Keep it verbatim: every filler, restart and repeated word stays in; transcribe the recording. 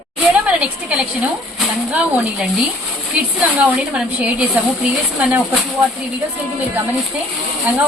వీడియోలో మన next collection లంగా ఓణీలండి. కిడ్స్ లంగా ఓణీలు మనం షేర్ చేసాము ప్రీవియస్. మన ఒక two are three videos కనుక మీరు గమనిస్తే లంగా.